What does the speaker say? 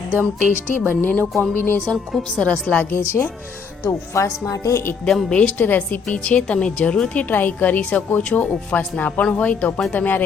એકદમ ટેસ્ટી, બંનેનું કોમ્બિનેશન ખૂબ સરસ લાગે છે. તો ઉપવાસ માટે એકદમ બેસ્ટ રેસીપી છે, તમે જરૂરથી ટ્રાય કરી શકો છો. ઉપવાસ ના પણ હોય તો પણ તમે આ